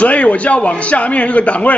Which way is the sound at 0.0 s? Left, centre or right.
Left.